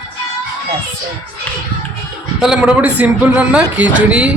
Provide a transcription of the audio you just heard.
ব্যাস। তাহলে মোটামুটি সিম্পল রান্না, খিচুড়ি।